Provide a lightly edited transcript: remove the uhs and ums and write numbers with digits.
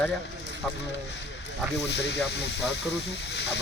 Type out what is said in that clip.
આપનું આગેવાન તરીકે આપનું સ્વાગત કરું છું.